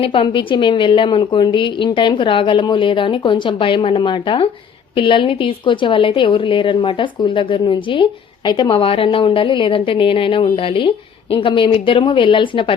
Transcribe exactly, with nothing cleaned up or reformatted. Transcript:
పంపించి మేము వెళ్ళామనుకోండి, ఇన్ టైంకి రాగలమో లేదా అని కొంచెం భయం అన్నమాట. పిల్లల్ని తీసుకొచ్చే వాళ్ళైతే ఎవరు లేరనమాట స్కూల్ దగ్గర నుంచి. అయితే మా వారన్నా ఉండాలి, లేదంటే నేనైనా ఉండాలి. ఇంకా మేమిద్దరము వెళ్ళాల్సిన.